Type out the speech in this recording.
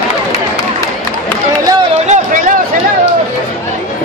Helado, no, helados, helados.